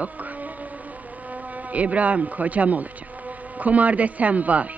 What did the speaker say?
Yok. İbrahim kocam olacak. Kumar desem var.